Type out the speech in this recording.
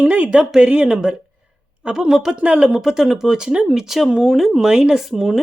இதுதான் பெரிய நம்பர். அப்போ 34 31 போச்சுன்னா மிச்சம் 3 மைனஸ் 3.